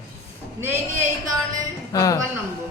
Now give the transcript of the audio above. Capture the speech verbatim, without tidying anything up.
নেই নি এই কারণে কতবার নামবো।